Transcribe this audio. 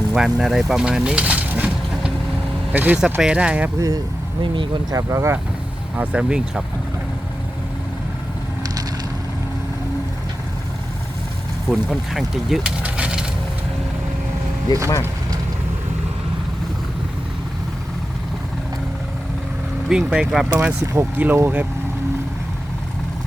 วันอะไรประมาณนี้ ก็คือสเปรย์ได้ครับ คือไม่มีคนขับเราก็เอาแซมวิ่งขับ ฝุ่นค่อนข้างจะเยอะ เยอะมาก วิ่งไปกลับประมาณ 16 กิโลครับ